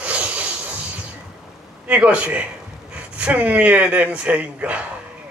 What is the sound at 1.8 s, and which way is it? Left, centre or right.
A man's voice, right.